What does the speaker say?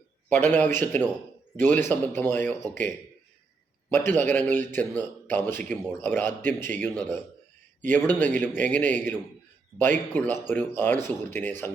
പഠനാവശ്യത്തിനോ ജോലി സംബന്ധമായോ ഒക്കെ മറ്റു നഗരങ്ങളിൽ ചെന്ന് താമസിക്കുമ്പോൾ അവർ ആദ്യം ചെയ്യുന്നത് എവിടുന്നെങ്കിലും എങ്ങനെയെങ്കിലും ബൈക്കുള്ള ഒരു ആൺ സുഹൃത്തിനെ.